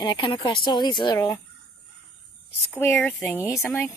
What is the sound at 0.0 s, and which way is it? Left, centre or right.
Speech, centre.